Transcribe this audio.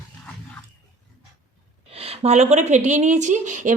ভালো করে ফেটিয়ে নিয়েছি।